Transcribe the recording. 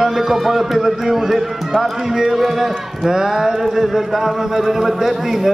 Aan de kop van het peloton zit. Gaat hij weer winnen? Nee, dat is de dame met de nummer 13.